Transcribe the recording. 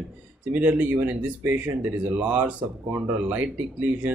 Similarly, even in this patient, there is a large subchondral lytic lesion.